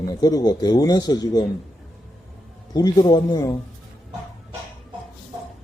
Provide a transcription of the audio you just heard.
그리고 대운에서 지금 불이 들어왔네요.